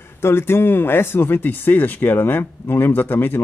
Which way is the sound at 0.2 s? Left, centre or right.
Left.